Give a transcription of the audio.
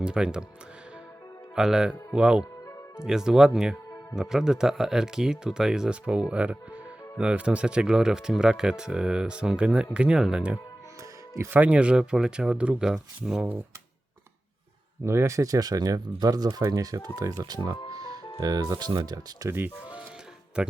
Nie pamiętam. Ale wow, jest ładnie. Naprawdę te AR-ki tutaj zespołu R, no, w tym secie Glory of Team Rocket są genialne, nie? I fajnie, że poleciała druga. No ja się cieszę, nie? Bardzo fajnie się tutaj zaczyna dziać. Czyli tak.